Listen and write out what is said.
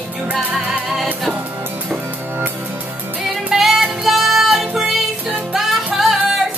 Your eyes on. Been a man of law degrees, goodbye her.